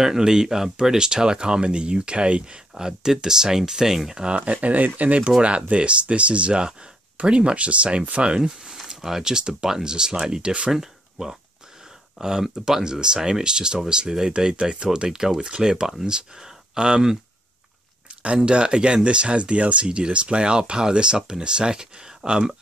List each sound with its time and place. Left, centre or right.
0.0 s speech: centre
2.7 s speech: centre
4.5 s speech: right
8.5 s speech: centre
10.7 s speech: centre
18.2 s speech: right